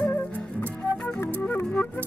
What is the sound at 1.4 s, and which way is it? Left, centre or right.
Music, left.